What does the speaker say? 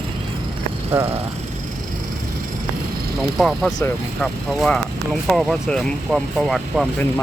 หลวงพ่อพระเสริมครับ เพราะว่าหลวงพ่อพระเสริมความประวัติความเป็นมา